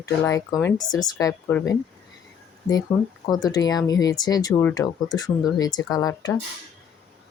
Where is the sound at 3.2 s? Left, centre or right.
Centre.